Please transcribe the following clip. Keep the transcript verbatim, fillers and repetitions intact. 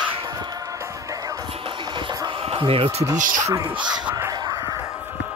Nail to these trees.